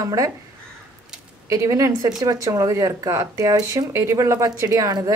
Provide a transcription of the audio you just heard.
നമ്മുടെ എരിവിനനുസരിച്ച് പച്ചമുളക് ചേർക്കുക. അത്യാവശ്യം എരിവുള്ള പച്ചടിയാണിത്.